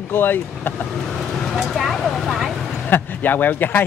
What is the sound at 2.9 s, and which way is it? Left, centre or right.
Speech, left.